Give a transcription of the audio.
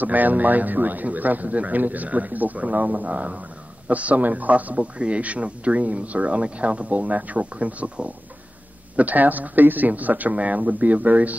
A man might who had confronted an inexplicable phenomenon, as some impossible creation of dreams or unaccountable natural principle. The task facing such a man would be a very